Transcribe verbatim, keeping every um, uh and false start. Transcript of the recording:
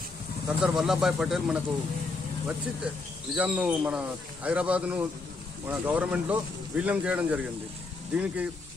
సర్దార్ వల్లభాయ్ పటేల్ మనకు వచ్చి నిజాంను మన హైదరాబాద్ను మన గవర్నమెంట్లో విలీనం చేయడం జరిగింది. దీనికి.